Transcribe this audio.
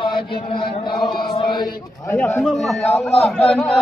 حياكم الله.